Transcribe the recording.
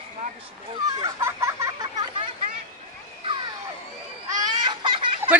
Magische Brötchen.